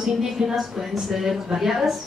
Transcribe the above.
Indígenas pueden ser variadas.